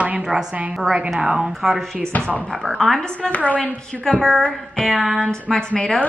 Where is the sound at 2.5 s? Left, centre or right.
Centre.